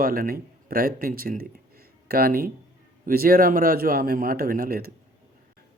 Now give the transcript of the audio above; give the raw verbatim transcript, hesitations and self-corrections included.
ప్రయత్నించింది. కానీ విజయరామరాజు ఆమె మాట వినలేదు.